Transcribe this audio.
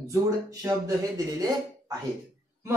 जोड शब्द हे दिलेले आहेत.